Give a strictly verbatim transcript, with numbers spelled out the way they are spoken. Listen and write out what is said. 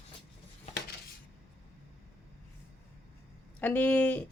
อันนี้